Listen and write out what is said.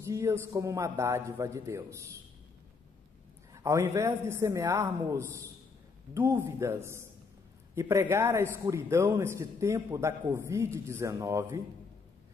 Dias como uma dádiva de Deus. Ao invés de semearmos dúvidas e pregar a escuridão neste tempo da Covid-19,